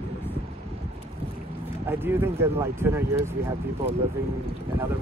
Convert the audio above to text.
I do think in like 200 years we have people living in other